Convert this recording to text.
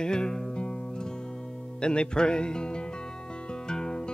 Then they pray.